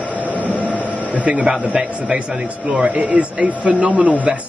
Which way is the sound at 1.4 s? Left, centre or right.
Centre.